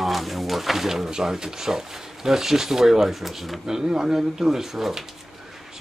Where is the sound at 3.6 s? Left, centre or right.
Centre.